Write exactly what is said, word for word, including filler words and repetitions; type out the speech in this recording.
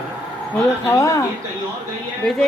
হলো খাওয়া? বেজে।